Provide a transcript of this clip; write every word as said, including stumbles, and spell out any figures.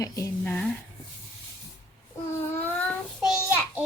N นะ อ๋อ C.